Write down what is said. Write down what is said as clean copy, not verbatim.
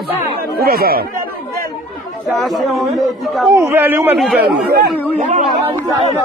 Ouvè sa. Sa se yon medikaman. Ouvè li, ou mèt ouvè li.